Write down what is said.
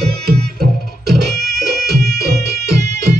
(no speech)